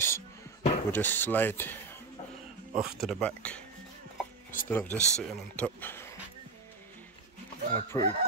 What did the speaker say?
We'll just slide off to the back instead of just sitting on top. Pretty.